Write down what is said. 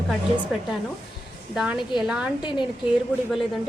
Cut చేసి పెట్టాను. దానికి ఎలాంటి నేను కేర్ కూడా ఇవ్వలేదండి.